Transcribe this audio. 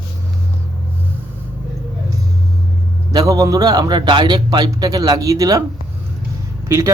দেখো বন্ধুরা, আমরা ডাইরেক্ট পাইপটাকে লাগিয়ে দিলাম ফিল্টার।